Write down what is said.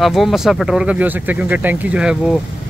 वो मसला पेट्रोल का भी हो सकता है, क्योंकि टैंकी जो है वो।